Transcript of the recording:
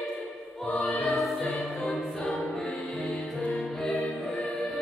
Oh, lasset uns anbeten.